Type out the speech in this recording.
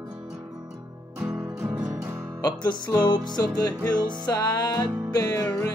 Up the slopes of the hillside bearing.